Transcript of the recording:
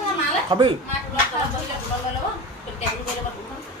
খাবি?